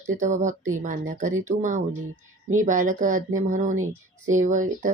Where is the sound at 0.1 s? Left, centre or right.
Right.